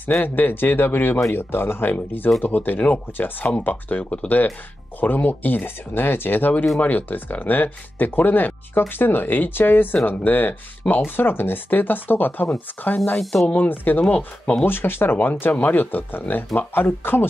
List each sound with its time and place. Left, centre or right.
0.2 s speech: left
5.0 s speech: left
13.2 s speech: centre
13.6 s speech: left
14.0 s speech: left
14.7 s speech: left